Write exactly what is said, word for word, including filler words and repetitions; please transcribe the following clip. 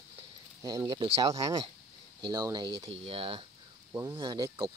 Em ghép được sáu tháng rồi. Thì lô này thì quấn đế cục.